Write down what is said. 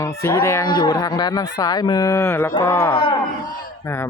สีแดงอยู่ทางด้านซ้ายมือแล้วก็ นะครับ